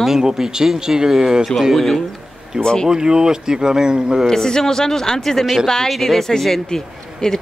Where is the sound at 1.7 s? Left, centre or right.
Centre.